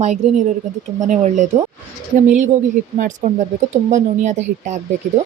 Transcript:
Migraine ಇರೋರಿಗಂತೂ ತುಂಬಾ ಒಳ್ಳೆಯದು. ಈಗ ಮಿಲ್ಗೆ ಹೋಗಿ ಹಿಟ್ಟು ಮಾಡಿಸ್ಕೊಂಡು ಬರಬೇಕು. ತುಂಬ ನುಣಿಯಾದ ಹಿಟ್ಟು ಆಗಬೇಕಿದು.